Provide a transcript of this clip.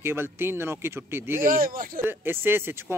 केवल 3 दिनों की छुट्टी दी गई है। इससे शिक्षकों।